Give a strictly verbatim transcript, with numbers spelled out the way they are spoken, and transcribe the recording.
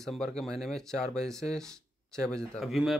दिसंबर के महीने में चार बजे से छः बजे तक। अभी मैं।